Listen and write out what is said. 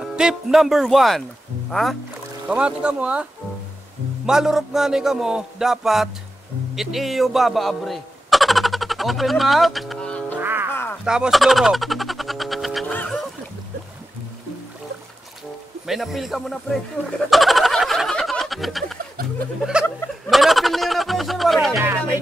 Tip number 1. Ha? Pamati kamo, ha? Malurop ngani kamo, dapat it iyo baba abri. Open mouth. Tapos lurop. May na-feel kamo na pressure? May na-feel niyo na pressure, wala?